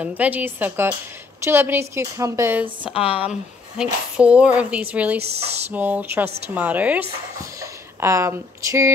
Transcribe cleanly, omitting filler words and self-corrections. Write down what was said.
Veggies. So I've got 2 Lebanese cucumbers, I think 4 of these really small truss tomatoes, 2